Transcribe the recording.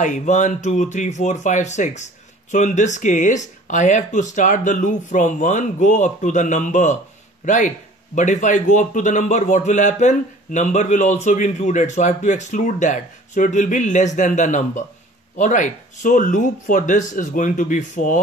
1, 2, 3, 4, 5, 6. So in this case, I have to start the loop from 1, go up to the number, right? But if I go up to the number, what will happen? Number will also be included. So I have to exclude that. So it will be less than the number. All right. So loop for this is going to be for.